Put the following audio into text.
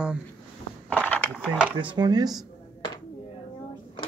I think this one is.